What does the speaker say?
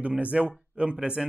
Dumnezeu în prezent.